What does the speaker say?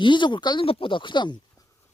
인위적으로 깔린 것보다 그냥.